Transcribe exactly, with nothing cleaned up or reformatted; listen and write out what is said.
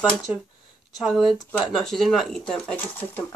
Bunch of chocolates, but no, she did not eat them. I just took them.